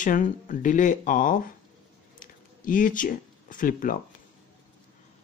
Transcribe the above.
Delay of each flip-flop.